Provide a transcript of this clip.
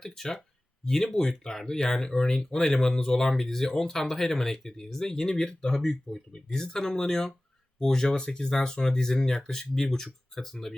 Arttıkça yeni boyutlarda, yani örneğin 10 elemanınız olan bir diziye 10 tane daha eleman eklediğinizde yeni bir daha büyük boyutlu bir dizi tanımlanıyor. Bu Java 8'den sonra dizinin yaklaşık 1,5 katında bir